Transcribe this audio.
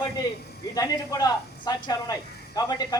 కాబట్టి వీటన్నిటి కూడా సాక్ష్యాలు ఉన్నాయి. కాబట్టి.